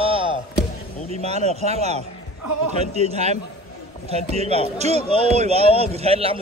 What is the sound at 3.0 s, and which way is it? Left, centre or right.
A man's voice, right.